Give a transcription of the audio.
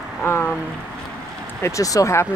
It just so happens.